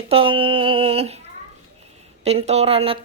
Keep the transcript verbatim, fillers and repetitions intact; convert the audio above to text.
Itong pintura na.